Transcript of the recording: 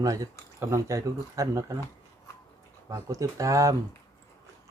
กำลังใจทุกๆท่านนะครับเนาะ ฝากกดติดตาม